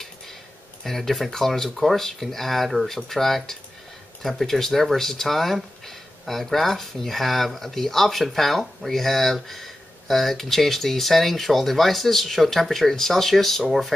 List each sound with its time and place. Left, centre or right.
0.8 s speech: centre